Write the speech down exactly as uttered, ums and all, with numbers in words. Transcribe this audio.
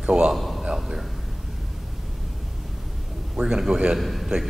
Co-op out there. We're gonna go ahead and take